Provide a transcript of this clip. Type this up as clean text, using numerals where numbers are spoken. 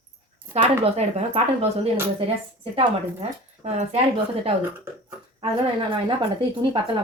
Cotton blouse தான் எடுப்பேன். Cotton blouse வந்து எனக்கு சரியாக செட் ஆக மாட்டேங்குதுங்க. சேரீ ப்ளவுஸாக செட் ஆகுது. அதனால் நான் என்ன பண்ணுறது, துணி பத்தலை.